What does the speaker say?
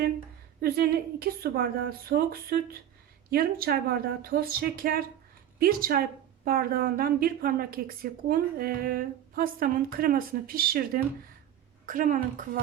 Üzerine 2 su bardağı soğuk süt, yarım çay bardağı toz şeker, 1 çay bardağından bir parmak eksik un, pastamın kremasını pişirdim. Kremanın kıvamı.